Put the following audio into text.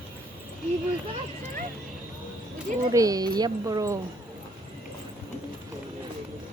ওরে ইয়া বড়।